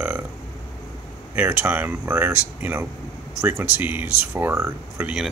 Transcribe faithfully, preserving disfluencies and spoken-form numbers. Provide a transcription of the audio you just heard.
airtime or air, you know, frequencies for, for the unit.